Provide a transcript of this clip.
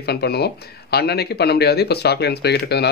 Refund பண்ணுவோம். அன்னன்னைக்கு பண்ண முடியாது. இப்போ ஸ்டாக் கிளியரன்ஸ் போய்கிட்டு இருக்கிறதுனால.